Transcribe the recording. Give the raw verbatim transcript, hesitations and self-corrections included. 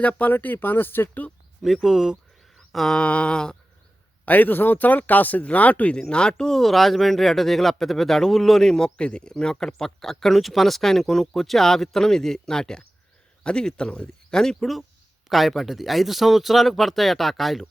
చెప్పాలంటే ఈ పనస చెట్టు మీకు ఐదు సంవత్సరాలు కాస్తుంది. నాటు ఇది, నాటు రాజమండ్రి అడ్డతీగల పెద్ద పెద్ద అడవుల్లోని మొక్క ఇది. మేము అక్కడ పక్క అక్కడ నుంచి పనసకాయని కొనుక్కొచ్చి ఆ విత్తనం ఇది నాటా, అది విత్తనం అది. కానీ ఇప్పుడు కాయ పడ్డది. ఐదు సంవత్సరాలకు పడతాయట ఆ కాయలు.